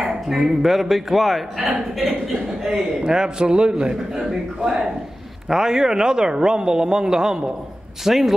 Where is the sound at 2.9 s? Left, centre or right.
Centre.